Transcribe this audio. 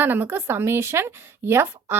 நமக்கு summation F.